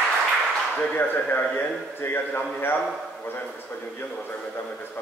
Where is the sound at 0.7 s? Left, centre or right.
Left.